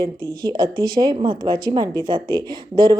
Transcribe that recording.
ही अतिशय महत्त्वाची मानली जाते. दर.